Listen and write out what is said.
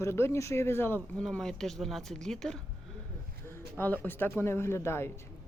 Напередодні, що я в'язала, воно має теж 12 літер, але ось так вони виглядають.